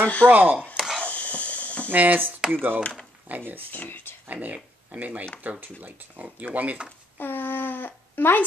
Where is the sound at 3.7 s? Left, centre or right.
Left.